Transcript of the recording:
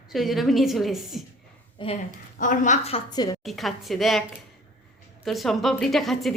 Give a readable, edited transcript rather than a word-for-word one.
সেই জন্য আমি নিয়ে চলে এসেছি। হ্যাঁ, আমার মা খাচ্ছে, কি খাচ্ছে দেখ, তোর সম্পাপড়িটা খাচ্ছে।